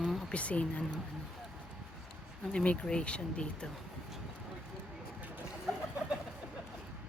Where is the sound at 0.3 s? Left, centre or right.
Left.